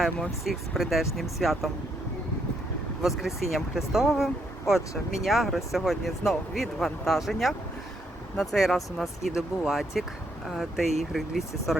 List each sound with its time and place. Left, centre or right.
0.4 s speech: centre
3.0 s speech: centre